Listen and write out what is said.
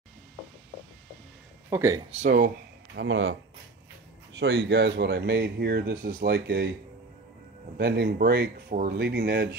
Okay, so I'm gonna show you guys what I made here. This is like a bending brake for leading edge.